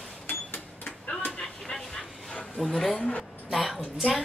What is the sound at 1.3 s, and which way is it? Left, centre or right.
Vehicle, centre.